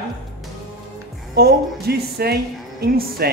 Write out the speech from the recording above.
Ou de 100 em 100.